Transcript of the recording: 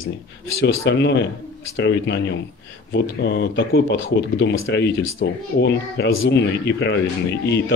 Все остальное строить на нем. Вот такой подход к домостроительству, он разумный и правильный. И